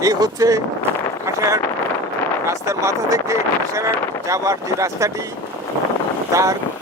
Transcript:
এই হচ্ছে খাসারহাট রাস্তার মাথা থেকে খাসারহাট যাবার যে রাস্তাটি, তার